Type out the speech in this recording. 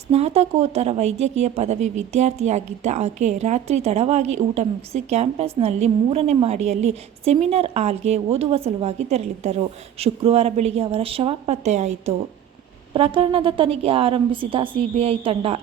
ಸ್ನಾತಕೋತ್ತರ ವೈದ್ಯಕೀಯ ಪದವಿ ವಿದ್ಯಾರ್ಥಿಯಾಗಿದ್ದ ಆಕೆ ರಾತ್ರಿ ತಡವಾಗಿ ಊಟ ಮುಗಿಸಿ ಕ್ಯಾಂಪಸ್ನಲ್ಲಿ ಮೂರನೇ ಮಹಡಿಯಲ್ಲಿ ಸೆಮಿನಾರ್ ಹಾಲ್ಗೆ ಓದುವ ಸಲುವಾಗಿ ತೆರಳಿದ್ದರು. ಶುಕ್ರವಾರ ಬೆಳಗ್ಗೆ ಅವರ ಶವ ಪತ್ತೆಯಾಯಿತು. ಪ್ರಕರಣದ ತನಿಖೆ ಆರಂಭಿಸಿದ ಸಿಬಿಐ ತಂಡ.